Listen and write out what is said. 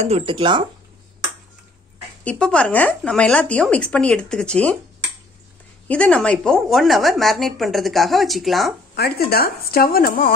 கலந்து விட்டுக்கலாம். இப்போ பாருங்க, நம்ம எல்லாத்தையும் மிக்ஸ் பண்ணி எடுத்துக்கிச்சு. இதை நம்ம இப்போ 1 hour marinate பண்றதுக்காக வச்சுக்கலாம். அடுத்ததா ஸ்டவ் நம்ம